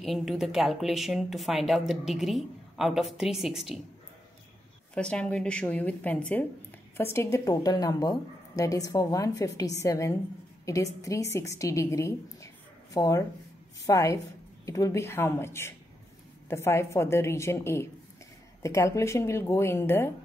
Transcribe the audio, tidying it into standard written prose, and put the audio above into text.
Into the calculation to find out the degree out of 360. First I am going to show you with pencil. First take the total number, that is for 157 it is 360 degree. For 5 it will be how much? The 5 for the region A. The calculation will go in the